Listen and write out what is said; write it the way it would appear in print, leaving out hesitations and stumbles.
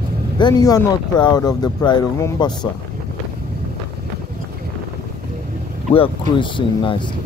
Then you are not proud of the pride of Mombasa. We are cruising nicely.